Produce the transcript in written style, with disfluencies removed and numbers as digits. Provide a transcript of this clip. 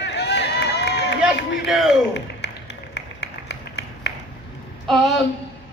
Yes, we do.